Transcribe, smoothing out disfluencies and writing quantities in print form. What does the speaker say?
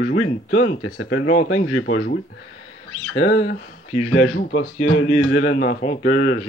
Jouer une tune que ça fait longtemps que j'ai pas joué. Puis je la joue parce que les événements font que.